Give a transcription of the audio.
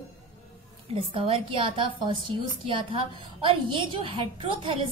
Discover किया था, first use किया था। और ये जो हेट्रोथैलिज्म